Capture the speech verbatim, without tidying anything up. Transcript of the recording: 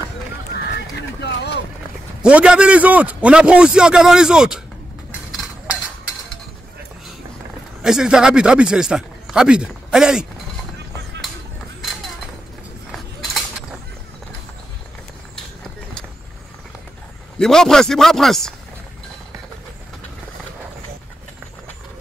Vous regardez les autres. On apprend aussi en regardant les autres. Allez, Célestin, rapide, rapide, Célestin. Rapide. Allez, allez. Les bras, Prince, les bras, Prince.